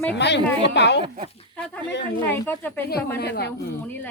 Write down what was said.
ไม่หูกระเป๋า ถ้าไม่ข้างในก็จะเป็นประมาณแถวๆหูนี่แหละ